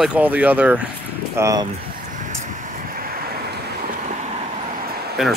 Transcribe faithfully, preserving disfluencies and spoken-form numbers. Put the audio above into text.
Like all the other um, inner